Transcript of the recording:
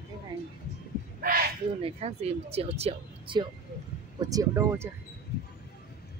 Cái này view này khác gì 1 triệu triệu triệu 1 triệu đô chưa?